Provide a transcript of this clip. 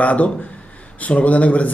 Sono contento che per